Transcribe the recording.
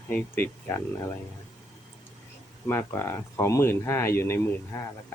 ให้ติดกันอะไรเงี้ย มากกว่าขอ15,000อยู่ใน15,000แล้วกัน